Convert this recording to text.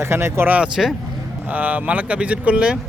এখানে করা আছে। মালাক্কা ভিজিট করলে।